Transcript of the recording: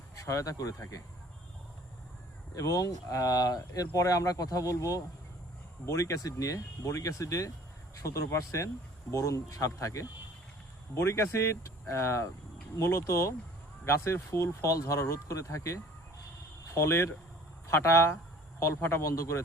সহায়তা করে থাকে। এবং এরপরে আমরা কথা বলবো বোরিক অ্যাসিড নিয়ে। বোরিক অ্যাসিডে 17% বোরন সার থাকে। বোরিক অ্যাসিড মূলত গাছের ফুল ফল ঝরা রোধ করে থাকে, ফল ফাটা বন্ধ করে।